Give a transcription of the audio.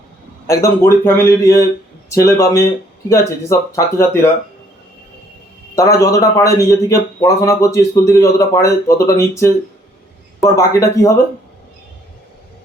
একদম গরিব ফ্যামিলির ছেলে বা মেয়ে, ঠিক আছে, যেসব ছাত্রছাত্রীরা, তারা যতটা পারে নিজে থেকে পড়াশোনা করছে, স্কুল থেকে যতটা পারে ততটা নিচ্ছে, এবার বাকিটা কী হবে?